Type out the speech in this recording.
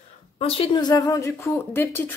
Ensuite, nous avons du coup des petites